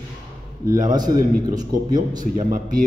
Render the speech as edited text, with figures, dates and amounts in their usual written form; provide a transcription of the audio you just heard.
La base del microscopio se llama pie.